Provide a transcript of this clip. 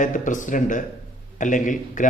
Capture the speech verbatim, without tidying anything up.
President അല്ലെങ്കിൽ.